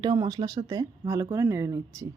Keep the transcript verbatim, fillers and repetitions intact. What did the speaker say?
এটাও মশলার সাথে ভালো করে নেড়ে নিচ্ছি।